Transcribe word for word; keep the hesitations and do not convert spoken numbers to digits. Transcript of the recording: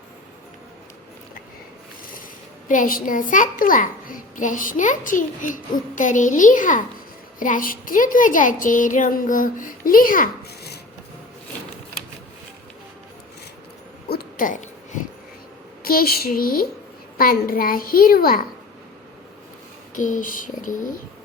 प्रश्न सातवा, प्रश्नाची उत्तरे लिहा. राष्ट्रध्वजाचे रंग लिहा. उत्तर: केशरी, पांढरा, हिरवा. केशरी.